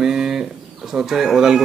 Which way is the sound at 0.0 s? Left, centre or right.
Centre.